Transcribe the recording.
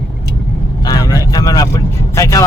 ตายไหม คันมันว่า คันเขาว